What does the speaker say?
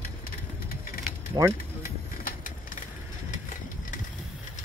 Moin.